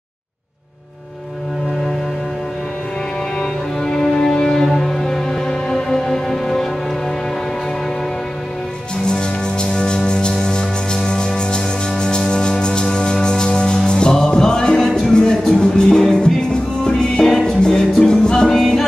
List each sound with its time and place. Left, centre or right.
3.3 s music: centre
9.0 s music: left
18.5 s music: centre